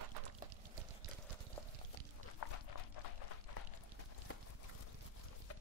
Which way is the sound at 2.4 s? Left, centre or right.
Left.